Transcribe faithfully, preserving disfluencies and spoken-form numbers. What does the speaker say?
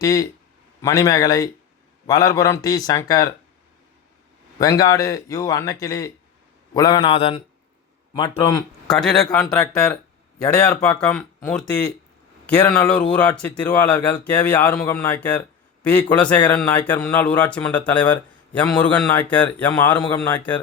T Manimekalai, Valarpuram T Shankar, Vengadu U Annakili Ulaganathan மற்றும் கட்டிட contractor Edaiyarpakkam மூர்த்தி, கீரநல்லூர் ஊராட்சி திருவாளர்கள் K V Arumugam Naicker, P Kulasekaran Naicker, முன்னாள் ஊராட்சி மன்ற தலைவர் எம் முருகன் நாய்க்கர், எம் ஆறுமுகம் நாய்க்கர்.